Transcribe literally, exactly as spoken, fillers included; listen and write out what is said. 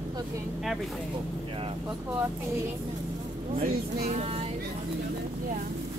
Cooking. Everything. Yeah. For coffee. Seasoning. Yeah.